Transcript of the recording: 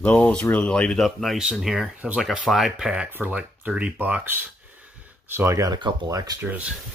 Those really lighted up nice in here. That was like a 5-pack for like 30 bucks. So I got a couple extras.